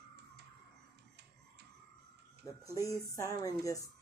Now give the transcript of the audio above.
The police siren just